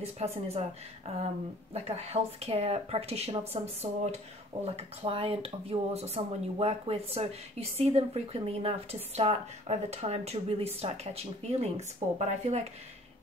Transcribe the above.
This person is a like a healthcare practitioner of some sort, or like a client of yours, or someone you work with. So you see them frequently enough to start over time to really start catching feelings for. But I feel like